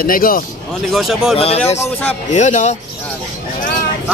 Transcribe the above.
Nego. Oh, negotiable. Madali ako kausap. Yun, oh.